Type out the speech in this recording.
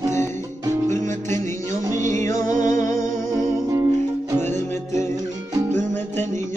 Duérmete, niño mío, duérmete, duérmete, niño.